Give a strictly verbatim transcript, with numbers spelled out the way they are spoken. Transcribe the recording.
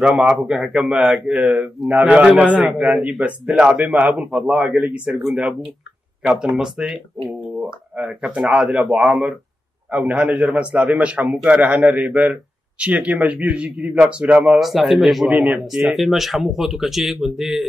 ما عفو كان حكم نابي أنا سكراندي بس دلعبه ما هبون فضلا قالك سرقوند هبو كابتن مصطي وكابتن عادل أبو عامر أو نهانا جرمان سلافي مش حموكا رهنا ريبر چیه که مجبور جی کری بلاک سوراما لبودی نبکی. سلافي مش حمو خوتو كچي گنده.